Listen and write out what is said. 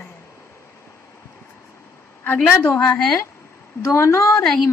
है। अगला दोहा है, दोनों रहीम।